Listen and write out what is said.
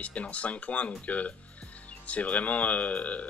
En 5 points, donc c'est vraiment.